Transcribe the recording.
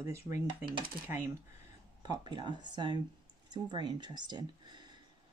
This ring thing became popular. So it's all very interesting.